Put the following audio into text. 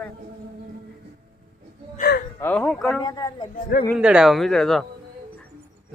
હવે શું કરું? મીંદડ આવ્યો મિત્ર તો.